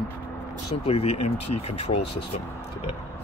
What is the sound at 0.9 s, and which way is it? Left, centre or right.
Speech, centre.